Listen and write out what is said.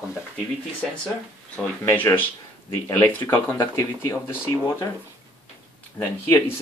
Conductivity sensor, so it measures the electrical conductivity of the seawater. And then here is